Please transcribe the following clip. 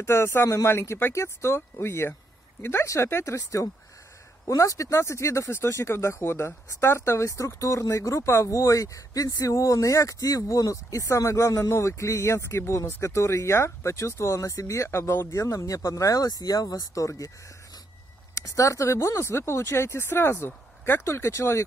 Это самый маленький пакет 100 УЕ. И дальше опять растем. У нас 15 видов источников дохода. Стартовый, структурный, групповой, пенсионный, актив бонус. И самое главное, новый клиентский бонус, который я почувствовала на себе обалденно. Мне понравилось, я в восторге. Стартовый бонус вы получаете сразу. Как только человек